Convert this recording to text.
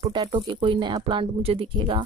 Potato के कोई नया प्लांट मुझे दिखेगा।